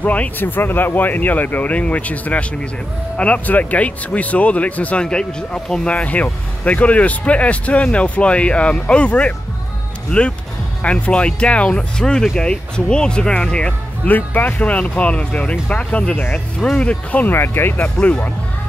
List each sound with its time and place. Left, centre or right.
0.0 s speech: left
5.0 s speech: centre
14.0 s speech: left
17.3 s speech: left
17.7 s speech: centre